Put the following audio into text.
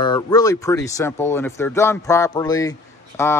Are really pretty simple, and if they're done properly,